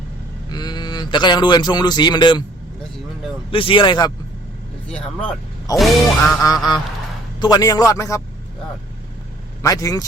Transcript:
แต่ก็ยังดูเป็นทรงฤาษีเหมือนเดิม ฤาษีเหมือนเดิม ฤาษีอะไรครับ ฤาษีหำรอด โอ้ ทุกวันนี้ยังรอดไหมครับ รอด หมายถึง